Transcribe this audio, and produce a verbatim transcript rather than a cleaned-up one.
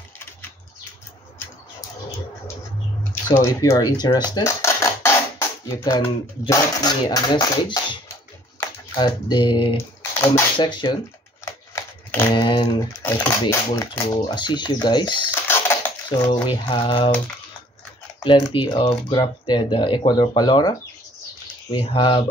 So if you are interested, you can drop me a message at the comment section and I should be able to assist you guys. So we have plenty of grafted uh, Ecuador Palora. We have